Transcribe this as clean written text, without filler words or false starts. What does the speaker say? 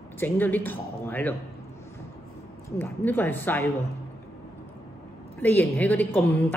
整咗啲糖喺度。嗱，呢個係細喎，你認起嗰啲咁大。